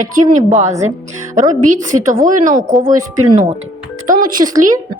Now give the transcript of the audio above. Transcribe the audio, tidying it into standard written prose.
Бази робіт світової наукової спільноти, в тому числі.